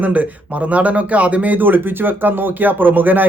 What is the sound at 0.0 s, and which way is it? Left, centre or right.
A man's voice, right.